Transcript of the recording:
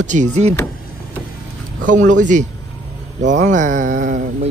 Chỉ zin, không lỗi gì. Đó là mình.